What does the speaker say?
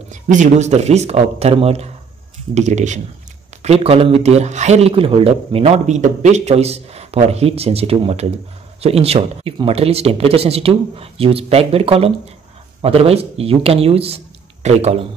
which reduce the risk of thermal degradation. Plate column with their higher liquid holdup may not be the best choice for heat sensitive material. So in short, if material is temperature sensitive, use packed bed column. Otherwise, you can use tray column.